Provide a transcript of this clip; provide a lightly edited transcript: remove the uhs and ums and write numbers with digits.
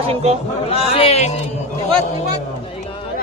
Cinco. Liwat, liwat.